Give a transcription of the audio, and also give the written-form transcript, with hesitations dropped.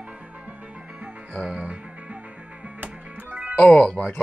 Oh my god.